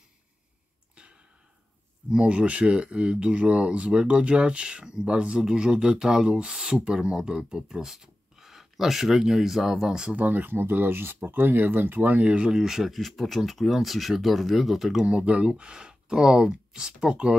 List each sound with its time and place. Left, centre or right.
2.0 s speech: right
10.1 s speech: right
12.3 s speech: centre
15.0 s speech: right